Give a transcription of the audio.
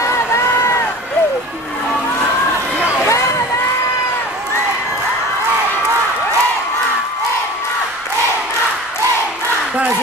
Para.